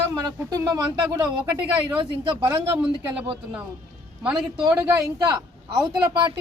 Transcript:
మన కుటుంబం అంతా కూడా ఒకటిగా ఈరోజు ఇంకా బలంగా ముందుకెళ్ళబోతున్నాము. మనకి తోడుగా ఇంకా అవతల పార్టీ.